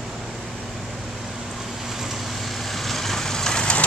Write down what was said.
(no speech)